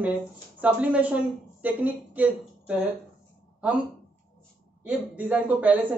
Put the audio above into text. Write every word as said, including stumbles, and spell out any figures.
में sublimation technique के तहत हम ये डिज़ाइन को पहले से।